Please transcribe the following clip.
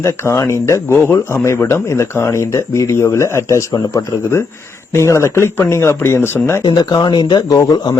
இந்த காணின்ற கூகுள் அமைவிடம் இந்த காணின்ற வீடியோவில் அட்டாச் பண்ணப்பட்டிருக்குது. நீங்கள் அதை கிளிக் பண்ணீங்க அப்படின்னு சொன்னா இந்த காணின்ற கூகுள்.